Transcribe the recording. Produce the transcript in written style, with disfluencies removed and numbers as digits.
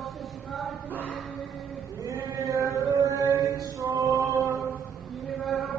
Κύριε ελέησον. Κύριε.